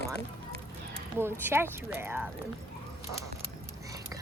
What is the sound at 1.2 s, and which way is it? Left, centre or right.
Speech, centre.